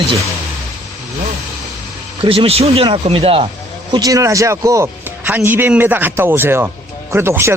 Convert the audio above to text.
그러시면 시운전을 할 겁니다. 후진을 하셔갖고 한 200m 갔다 오세요. 그래도 혹시라도.